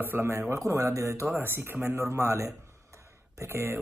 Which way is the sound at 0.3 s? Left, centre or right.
Right.